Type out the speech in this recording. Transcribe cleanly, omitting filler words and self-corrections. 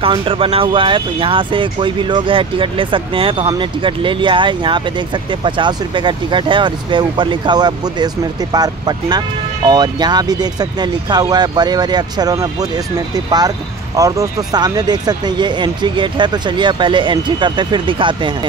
Counter बना हुआ है, तो यहाँ से कोई भी लोग है टिकट ले सकते हैं। तो हमने टिकट ले लिया है। यहाँ पे देख सकते हैं 50 रुपये का टिकट है और इस पर ऊपर लिखा हुआ है बुद्ध स्मृति पार्क पटना। और यहाँ भी देख सकते हैं लिखा हुआ है बड़े बड़े अक्षरों में बुद्ध स्मृति पार्क। और दोस्तों सामने देख सकते हैं ये एंट्री गेट है। तो चलिए पहले एंट्री करते हैं फिर दिखाते हैं।